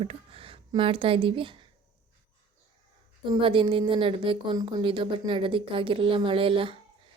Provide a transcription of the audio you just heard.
ಬಿಟ್ಟು ಮಾಡ್ತಾಯಿದ್ದೀವಿ. ತುಂಬ ದಿನದಿಂದ ನೆಡಬೇಕು ಅಂದ್ಕೊಂಡಿದ್ದು, ಬಟ್ ನೆಡೋದಕ್ಕಾಗಿರಲ್ಲ, ಮಳೆ ಎಲ್ಲ.